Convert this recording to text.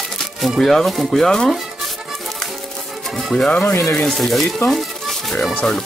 Con cuidado, con cuidado. Con cuidado, viene bien selladito. Ok, vamos a verlo.